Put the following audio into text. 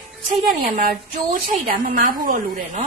ချိတ်တဲ့နေရာမှာကြိုးချိတ်တာမမှားဖို့တော့လိုတယ်နော်။